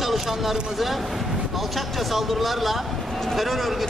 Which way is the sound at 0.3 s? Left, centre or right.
Centre.